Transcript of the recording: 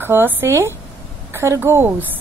ख से खरगोश।